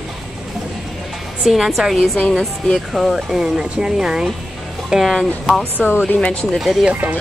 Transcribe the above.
CNN started using this vehicle in 1999, and also they mentioned the videophone.